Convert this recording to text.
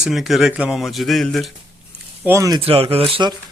Kesinlikle reklam amacı değildir. 10 litre arkadaşlar.